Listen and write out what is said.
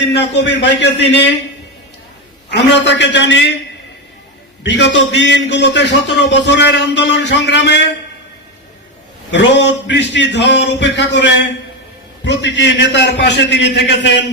না কবির ভাইকে চিনি, আমরা তাকে জানি। বিগত দিনগুলোতে 17 বছরের আন্দোলন সংগ্রামে রোদ, বৃষ্টি, ঝড় উপেক্ষা করে প্রতিটি নেতার পাশে তিনি থেকেছেন।